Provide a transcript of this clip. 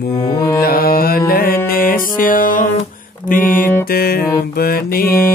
लालन स्यो प्रीत बनी।